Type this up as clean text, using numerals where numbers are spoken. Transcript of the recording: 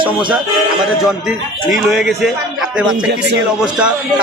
সমস্যা, আমাদের জন্টি নীল হয়ে গেছে, আপনার বাচ্চা ক্রিটিক্যাল অবস্থা।